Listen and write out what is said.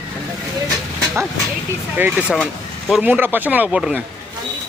ஆ, 87. ஒரு 3 ரூபா பச்சை மிளகா போட்டுருங்க.